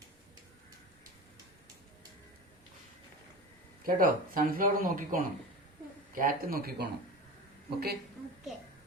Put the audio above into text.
കേട്ടോ, സൺഫ്ലവർ നോക്കിക്കോണം, ക്യാറ്റ് നോക്കിക്കോണം. ഓക്കെ. ഓക്കെ.